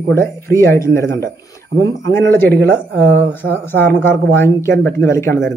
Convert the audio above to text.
കൂടെ ഫ്രീ ആയിട്ട് തരുന്നുണ്ട്. അപ്പം അങ്ങനെയുള്ള ചെടികൾ സാധാരണക്കാർക്ക് വാങ്ങിക്കാൻ പറ്റുന്ന വിലയ്ക്കാണ് തരുന്നത്.